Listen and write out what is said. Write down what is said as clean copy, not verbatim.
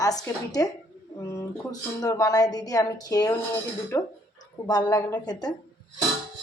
আজকে পিঠে খুব সুন্দর বানায় দিদি, আমি খেয়েও নিয়েছি দুটো, খুব ভালো লাগলো খেতে।